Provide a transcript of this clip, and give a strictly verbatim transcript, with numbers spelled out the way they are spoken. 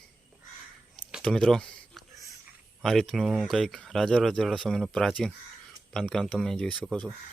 તો મિત્રો, આ રીતનું કંઈક રાજા રજવાડા સમયનું પ્રાચીન બાંધકામ તમે જોઈ શકો છો.